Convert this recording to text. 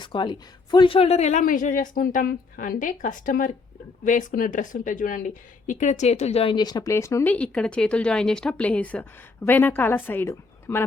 చేసుకోవాలి. Full shoulder ఎలా measure చేసుకుంటాం అంటే కస్టమర్ వేసుకున్న డ్రెస్ ఉంటుంది చూడండి, ఇక్కడ చేతులు జాయిన్ చేసిన ప్లేస్ నుండి ఇక్కడ చేతులు జాయిన్ చేసిన ప్లేస్ వెనకాల సైడు మన.